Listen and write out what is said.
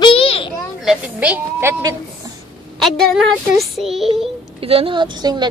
Be. Let it be. Let it be. I don't know how to sing. You don't know how to sing. Let